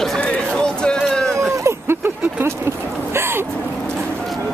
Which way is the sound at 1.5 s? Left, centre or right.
Right.